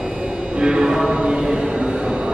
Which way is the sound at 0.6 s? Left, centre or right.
Centre.